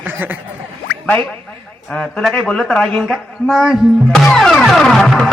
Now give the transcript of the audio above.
बाई, तुला काही बोललो तर राग येईन का? नाही.